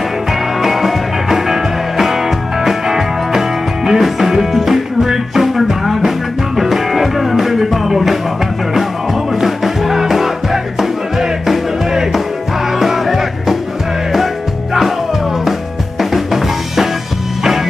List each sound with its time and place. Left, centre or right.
0.6 s music: centre
9.3 s music: centre
16.0 s drum kit: centre